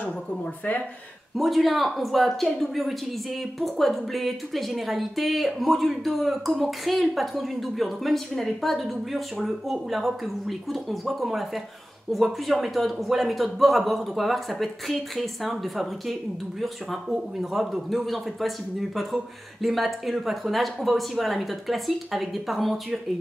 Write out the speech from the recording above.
On voit comment le faire. Module 1, on voit quelle doublure utiliser, pourquoi doubler, toutes les généralités. Module 2, comment créer le patron d'une doublure. Donc même si vous n'avez pas de doublure sur le haut ou la robe que vous voulez coudre, on voit comment la faire. On voit plusieurs méthodes, on voit la méthode bord à bord, donc on va voir que ça peut être très très simple de fabriquer une doublure sur un haut ou une robe, donc ne vous en faites pas si vous n'aimez pas trop les maths et le patronage. On va aussi voir la méthode classique avec des parementures et une